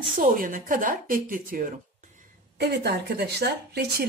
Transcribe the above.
Soğuyana kadar bekletiyorum. Evet arkadaşlar, reçel.